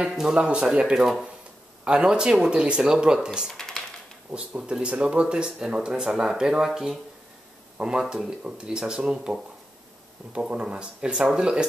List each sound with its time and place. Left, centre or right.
0.1 s speech: centre
1.0 s speech: centre
3.5 s a sound: centre
4.3 s speech: centre
10.5 s speech: centre